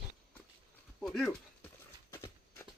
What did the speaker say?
Pô, viu?